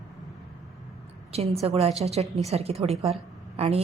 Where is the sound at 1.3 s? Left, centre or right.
Right.